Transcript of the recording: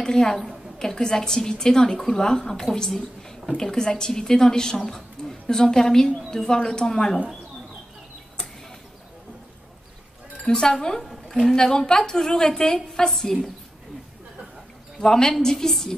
Agréable. Quelques activités dans les couloirs improvisées, quelques activités dans les chambres nous ont permis de voir le temps moins long. Nous savons que nous n'avons pas toujours été faciles, voire même difficiles.